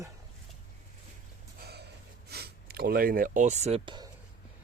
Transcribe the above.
Kolejny osyp.